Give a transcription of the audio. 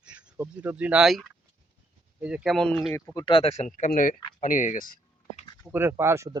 সবজি টবজি নাই। এই যে কেমন পুকুরটা দেখছেন কেমনে পানি হয়ে গেছে, পুকুরের পাড় শুদ্ধ।